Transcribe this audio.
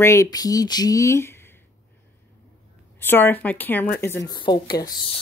Ray PG. Sorry if my camera is in focus.